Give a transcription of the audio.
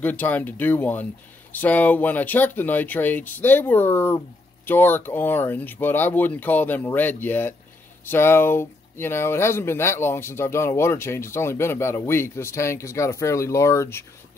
Good time to do one. So when I checked the nitrates, they were dark orange, but I wouldn't call them red yet. So, you know, it hasn't been that long since I've done a water change. It's only been about a week. This tank has got a fairly large